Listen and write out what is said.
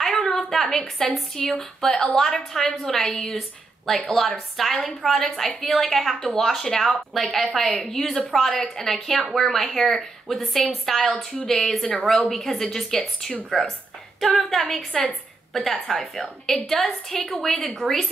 I don't know if that makes sense to you, but a lot of times when I use like a lot of styling products, I feel like I have to wash it out. Like if I use a product and I can't wear my hair with the same style 2 days in a row because it just gets too gross. Don't know if that makes sense, but that's how I feel. It does take away the grease.